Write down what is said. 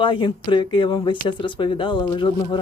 Про який я вам весь час розповідала, але жодного